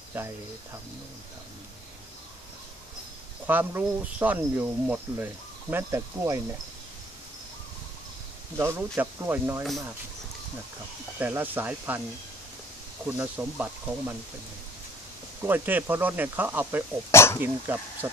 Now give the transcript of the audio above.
ใจทำโน่นทำนี่ ความรู้ซ่อนอยู่หมดเลย แม้แต่กล้วยเนี่ย เรารู้จักกล้วยน้อยมาก นะครับ แต่ละสายพันธุ์ คุณสมบัติของมันเป็นไง กล้วยเทพรสเนี่ยเขาเอาไปอบกินกับส